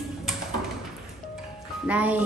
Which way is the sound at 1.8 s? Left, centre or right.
Centre.